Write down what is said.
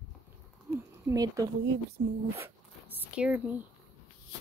Made the leaves move. Scared me.